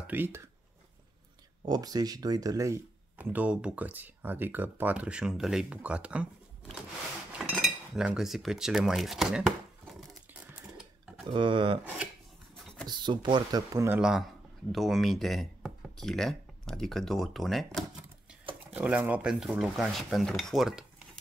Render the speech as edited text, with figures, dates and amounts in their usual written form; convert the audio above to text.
Gratuit, 82 de lei două bucăți, adică 41 de lei bucata. Le-am găsit pe cele mai ieftine. Suportă până la 2000 de kg, adică 2 tone. Eu le-am luat pentru Logan și pentru Ford.